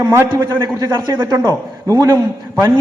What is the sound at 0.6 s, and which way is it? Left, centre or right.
Speech, right.